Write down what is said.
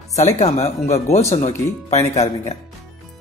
சளைக்காம உங்கள் கோல்ஸை நோக்கி பயணிக்க ஆரம்பிங்க.